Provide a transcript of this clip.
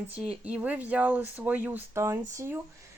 І ви взяли свою станцію.